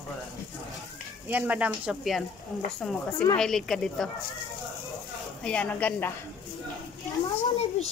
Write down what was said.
Yan, Madam Shop yan. Kung gusto mo kasi mahilig ka dito. Ayan, ang ganda. Mama, wanna be.